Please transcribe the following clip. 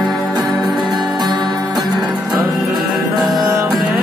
अंगना में।